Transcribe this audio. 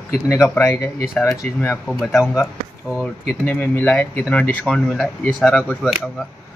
कितने का प्राइस है, ये सारा चीज़ मैं आपको बताऊंगा और कितने में मिला है, कितना डिस्काउंट मिला है, ये सारा कुछ बताऊंगा।